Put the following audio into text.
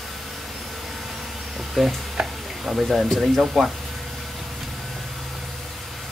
Ok, và bây giờ em sẽ đánh dấu quạt.